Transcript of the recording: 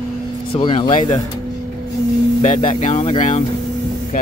So we're gonna lay the bed back down on the ground.